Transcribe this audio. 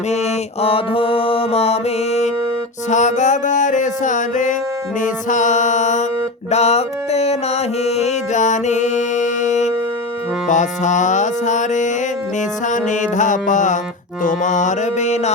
আমি অধম আমি সাগাগারে সারে নিশা ডাকতে নাহি জানি, পাশা সারে নিশা নিধাপা তোমার বিনা।